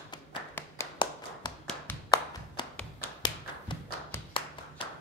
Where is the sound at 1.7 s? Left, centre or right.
Centre.